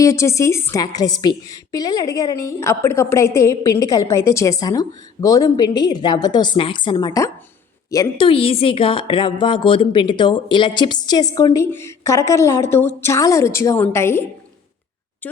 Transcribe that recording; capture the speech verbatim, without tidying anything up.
ఇది వచ్చేసి snack recipe. పిల్లలు అడిగారని అప్పటికప్పుడు అయితే పిండి కలిపి అయితే చేశాను. గోధుమ పిండి రవ్వతో స్నాక్స్ అనమాట. ఎంతో ఈజీగా రవ్వ గోధుమ పిండితో ఇలా చిప్స్ చేసుకోండి, కరకరలాడుతూ చాలా రుచిగా ఉంటాయి.